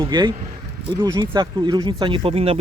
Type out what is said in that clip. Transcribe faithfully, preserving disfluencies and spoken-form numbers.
Drugiej. I różnica, różnica nie powinna być.